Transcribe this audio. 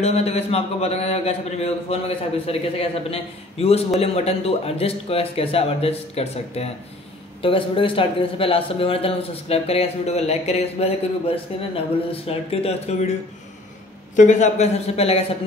Video में तो कैसे मैं आपको बताऊंगा कैसे अपने वीवो के फ़ोन में कैसे आप इस तरीके से कैसे अपने US volume button to adjust को कैसे आप एडजस्ट कर सकते हैं। तो कैसे वीडियो स्टार्ट करने से पहले आप सभी हमारे चैनल को सब्सक्राइब करें, इस वीडियो को लाइक करें, इस बेल आइकन को प्रेस करना ना भूलें। स्टार्ट करते हैं आज का वीडियो। तो कैसे आपका सबसे पहले कैसे अपने